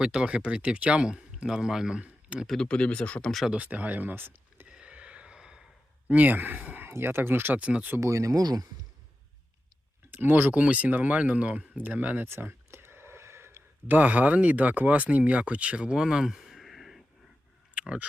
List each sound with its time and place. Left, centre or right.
0.0 s speech: centre
2.6 s speech: centre
3.2 s speech: centre
3.5 s speech: right
4.7 s a sound: centre
6.1 s speech: right
7.6 s speech: right
8.0 s speech: right
10.1 s speech: right
12.3 s a sound: right
13.8 s speech: right; by 17.0 s centre
17.7 s tick-tock: centre